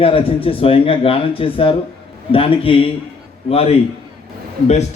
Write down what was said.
రచించి స్వయంగా గానం చేశారు. దానికి వారి బెస్ట్.